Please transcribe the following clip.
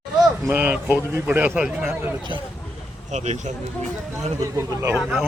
میں خود وی وڑیا سا جی نہر دے وچ۔ آہ دیکھ سکدے ہو تسیں، این بالکل گلا ہو گیا۔